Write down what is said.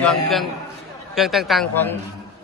เครื่องต่างๆ ของ